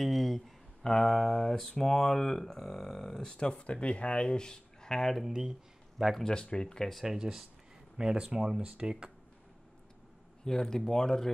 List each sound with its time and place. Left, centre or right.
0.0 s a sound: centre
0.8 s speech: centre
5.3 s speech: centre
6.2 s speech: left
7.1 s speech: centre
10.4 s speech: centre